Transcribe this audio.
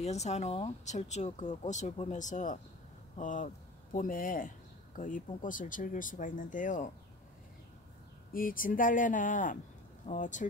연산홍 철쭉 그 꽃을 보면서 봄에 그 이쁜 꽃을 즐길 수가 있는데요. 이 진달래나